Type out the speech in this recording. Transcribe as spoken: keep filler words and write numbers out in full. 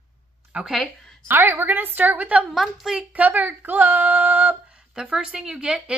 Okay, all right, we're gonna start with the monthly cover club. The first thing you get is